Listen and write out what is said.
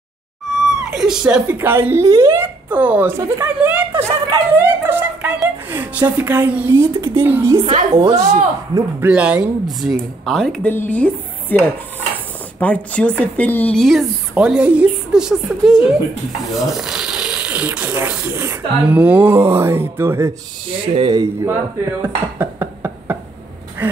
Ai, chefe Carlito! Chefe Carlito, chefe Carlito, chefe Carlito! Chefe Carlito, que delícia! Arrasou! Hoje, no Blend. Ai, que delícia! Partiu ser feliz! Olha isso, deixa eu saber. Muito recheio. Matheus.